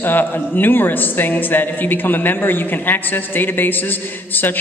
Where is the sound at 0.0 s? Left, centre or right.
Left.